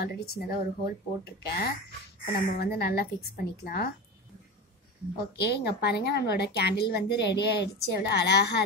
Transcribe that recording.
Already சின்னதாக ஒரு whole போட்டிருக்கேன். இப்போ நம்ம வந்து நல்லா ஃபிக்ஸ் பண்ணிக்கலாம். ஓகே, இங்கே பாருங்கள், நம்மளோட கேண்டில் வந்து ரெடி ஆயிடுச்சு. எவ்வளோ அழகாக.